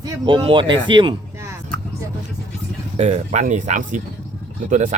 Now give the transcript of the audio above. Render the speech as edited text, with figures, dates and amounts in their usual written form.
โปรโมทในซิม จ้า เออ ปั้นนี่ 30 มันตัวละ